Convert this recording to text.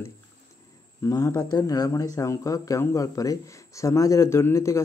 ମହାପାତ୍ର ନୀଳମଣି ସାହୁଙ୍କ କେଉଁ ଗଳ୍ପରେ ସମାଜର ଦୁର୍ନୀତି?